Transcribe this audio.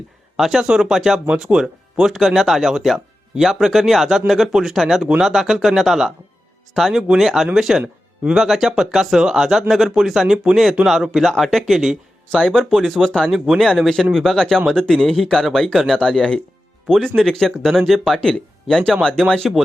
अशा स्वरूपाच्या मजकूर पोस्ट करण्यात आल्या होत्या. या प्रकरणी आझादनगर पोलीस ठाण्यात गुन्हा दाखल करण्यात आला. स्थानिक गुन्हे अन्वेषण विभागाच्या पथकासह आझादनगर पोलिसांनी पुणे येथून आरोपीला अटक केली. सायबर पोलीस व स्थानिक गुन्हे अन्वेषण विभागाच्या मदतीने ही कारवाई करण्यात आली आहे. पोलीस निरीक्षक धनंजय पाटील यांच्या माध्यमांशी बोल.